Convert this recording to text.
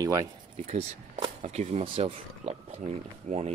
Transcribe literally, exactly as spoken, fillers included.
Anyway, because I've given myself like point one.